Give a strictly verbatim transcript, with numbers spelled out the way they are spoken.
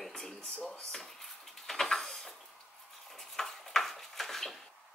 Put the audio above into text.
Protein source.